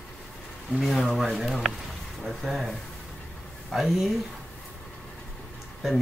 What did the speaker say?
Me on right now. Right there. Right here.